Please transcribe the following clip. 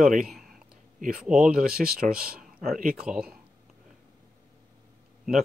If all the resistors are equal, no